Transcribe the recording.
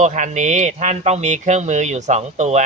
คันนี้ท่านต้องมีเครื่องมืออยู่ 2 ตัว